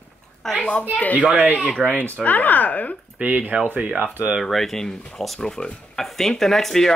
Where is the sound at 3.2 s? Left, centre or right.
Right.